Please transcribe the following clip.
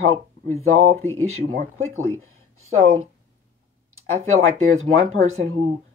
Help resolve the issue more quickly. So I feel like there's one person who